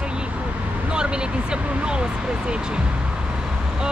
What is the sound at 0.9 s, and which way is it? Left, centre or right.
Speech, right.